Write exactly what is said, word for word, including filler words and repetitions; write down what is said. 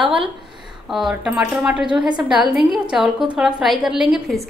चावल और टमाटर वमाटर जो है सब डाल देंगे। चावल को थोड़ा फ्राई कर लेंगे, फिर इसके।